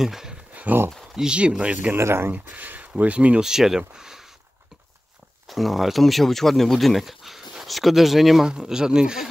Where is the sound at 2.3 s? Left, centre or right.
Right.